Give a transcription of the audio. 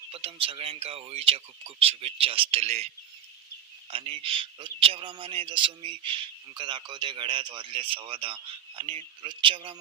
प्रथम सगळ्यांका होळीच्या खूप खूप शुभेच्छा असतले. आणि रोजच्या प्रमाणे जसं मी तुमका दाखवते, घड्याळात वाजले 10:15 आणि रोजच्या प्रमाणे.